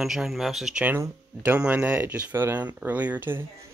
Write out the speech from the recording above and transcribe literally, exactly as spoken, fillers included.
Sunshine Mouse's channel. Don't mind that, it just fell down earlier today.